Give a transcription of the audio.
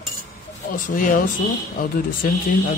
Also here also, I'll do the same thing. I'll